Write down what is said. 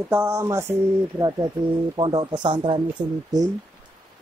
Kita masih berada di Pondok Pesantren Ushuluddin.